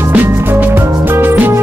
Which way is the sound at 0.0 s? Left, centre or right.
Right.